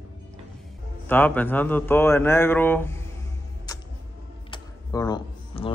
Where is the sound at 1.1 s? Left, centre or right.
Centre.